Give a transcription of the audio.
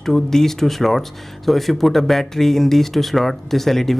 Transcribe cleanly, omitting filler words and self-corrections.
To these two slots. So if you put a battery in these two slots, this LED